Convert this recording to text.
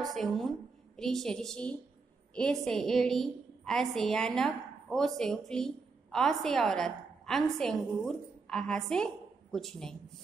से ऊन, री से ऋषि, ए से एड़ी, ऐ से ऐनक, ओ से ओखली, अ से औरत, अंग से अंगूर, आहा से कुछ नहीं।